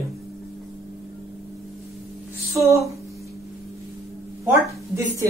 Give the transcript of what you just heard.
So what this